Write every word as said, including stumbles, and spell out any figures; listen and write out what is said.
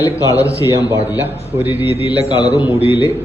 Colour ചെയ്യാൻ പാടില്ല. ഒരു രീതിയിലെ കളറും മുടിയിൽ.